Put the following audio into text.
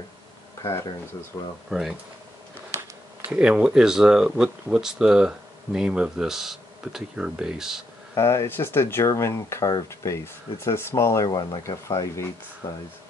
patterns as well. Right. Okay, and what's the name of this particular base? It's just a German carved base. It's a smaller one, like a 5/8 size.